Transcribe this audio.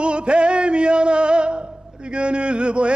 Hem yanar gönül bu.